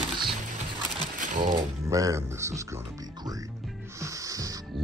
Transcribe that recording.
Oh man, this is gonna be great.